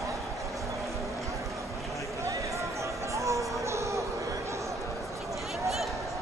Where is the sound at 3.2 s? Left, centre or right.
Right.